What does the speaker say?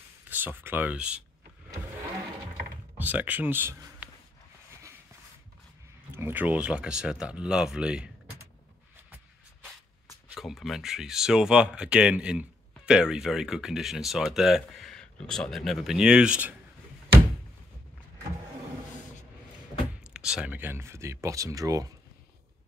The soft close sections. And the drawers, like I said, that lovely complementary silver, again in very, very good condition inside there. Looks like they've never been used. Same again for the bottom drawer.